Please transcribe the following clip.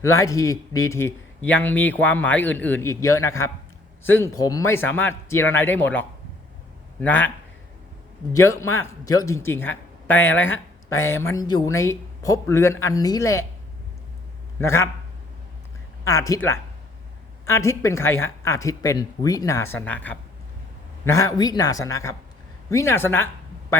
ร้ายทีดีทียังมีความหมายอื่นๆอีกเยอะนะครับ ซึ่งผมไม่สามารถเจียระไนได้หมดหรอก นะฮะ เยอะมากเยอะจริงๆฮะแต่อะไรฮะแต่มันอยู่ในภพเรือนอันนี้แหละ นะครับ อาทิตย์ล่ะ อาทิตย์เป็นใครฮะอาทิตย์เป็นวินาศนะครับ นะฮะวินาศนะครับ วินาศนะแป